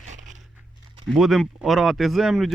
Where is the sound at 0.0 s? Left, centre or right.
Right.